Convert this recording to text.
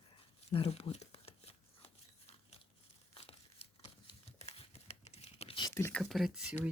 На роботу буде. Вчителька працює.